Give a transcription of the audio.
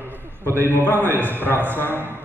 Podejmowana jest praca.